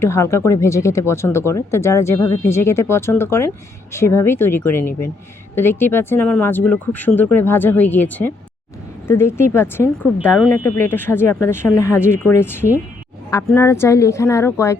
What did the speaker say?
একটু হালকা করে ভেজে খেতে পছন্দ করে। তো যারা যেভাবে ভেজে খেতে পছন্দ করেন সেভাবেই তৈরি করে নেবেন। তো দেখতেই পাচ্ছেন আমার মাছগুলো খুব সুন্দর করে ভাজা হয়ে গিয়েছে। তো দেখতেই পাচ্ছেন খুব দারুণ একটা প্লেটে সাজিয়ে আপনাদের সামনে হাজির করেছি। আপনারা চাইলে এখানে আরও কয়েক